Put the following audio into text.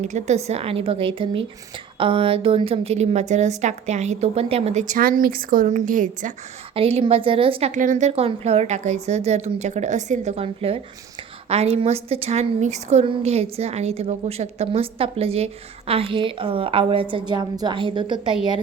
सांगितलं तसं. आणि बघा इथं मी 2 चमचे लिंबाचा रस टाकते आहे, तो पण त्यामध्ये छान मिक्स करून घ्यायचा. आणि लिंबाचा रस टाकल्यानंतर कॉर्नफ्लॉवर टाकायचं जर तुमच्याकडे असेल तर कॉर्नफ्लॉवर, आणि मस्त छान मिक्स करून घ्यायचं. आणि इथे बघू शकता मस्त आपलं जे आहे आवळ्याचा जाम जो आहे तो तयार.